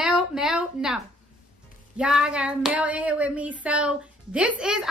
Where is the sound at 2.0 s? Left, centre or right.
Centre.